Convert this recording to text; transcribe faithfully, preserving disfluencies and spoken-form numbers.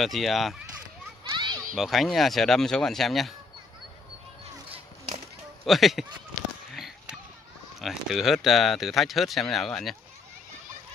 Thì uh, Bảo Khánh sẽ đâm cho các bạn xem nhé. Ui. Thử hớt, thử thách hớt xem thế nào các bạn nhé.